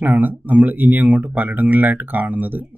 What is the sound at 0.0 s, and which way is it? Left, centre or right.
Speech, right.